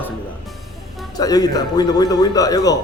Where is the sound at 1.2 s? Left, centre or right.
Centre.